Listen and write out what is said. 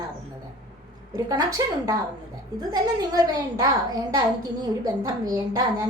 ഒരു കണക്ഷൻ ഉണ്ടാവുന്നത്. ഇത് തന്നെ നിങ്ങൾ വേണ്ട വേണ്ട, എനിക്കിനി ഒരു ബന്ധം വേണ്ട, ഞാൻ.